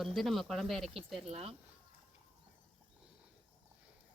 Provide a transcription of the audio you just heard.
வந்து நம்ம குழம்பு இறக்கிட்டு போயிடலாம்.